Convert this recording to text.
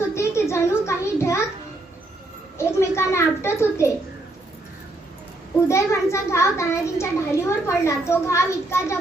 होते की जणू काही ढग एकमेकांना आपटत होते. उदयभानचा घाव तानाजींच्या ढालीवर पडला. तो घाव इतका.